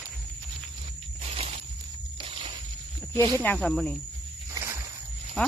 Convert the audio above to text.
เกียเฮ็ดหยังซั่นบ่นี่ ฮะ